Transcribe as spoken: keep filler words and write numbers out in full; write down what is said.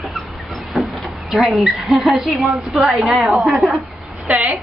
Dreamy, she wants to play now. Stay.